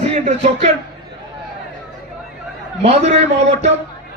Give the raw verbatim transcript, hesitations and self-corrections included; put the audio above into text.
என்ற சொக்கன், மதுரை மாவட்டம்.